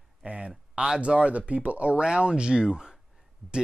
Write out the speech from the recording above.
And odds are the people around you did.